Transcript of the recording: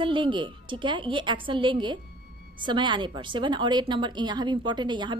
लेंगे, ठीक है, ये एक्शन लेंगे समय आने पर। 7 और 8 नंबर यहाँ भी इंपॉर्टेंट है, यहाँ।